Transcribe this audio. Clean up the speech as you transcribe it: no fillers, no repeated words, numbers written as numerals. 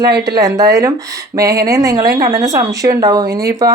മനസ്സിലായിട്ടില്ല. എന്തായാലും മേഘനയും നിങ്ങളെയും കണ്ണിന് സംശയം ഉണ്ടാവും. ഇനിയിപ്പോൾ.